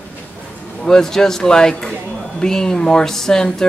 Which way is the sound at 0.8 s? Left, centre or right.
Centre.